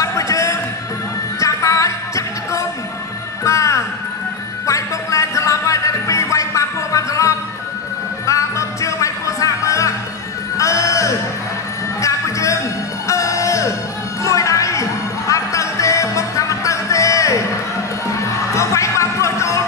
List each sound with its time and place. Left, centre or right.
0.0 s music: left